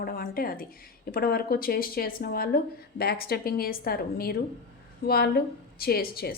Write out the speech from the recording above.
అంటే అది. ఇప్పటి వరకు చేస్ చేసిన వాళ్ళు బ్యాక్ స్టెప్పింగ్ వేస్తారు మీరు, వాళ్ళు చేస్ చేస్తారు.